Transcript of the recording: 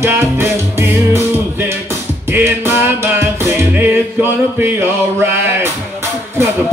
Got this music in my mind saying it's gonna be alright. 'Cause the